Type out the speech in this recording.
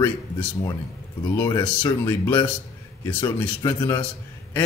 Great this morning, for the Lord has certainly blessed, He has certainly strengthened us.